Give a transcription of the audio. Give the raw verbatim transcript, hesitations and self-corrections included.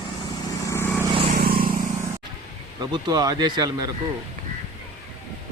ప్రభుత్వ ఆదేశాల మేరకు.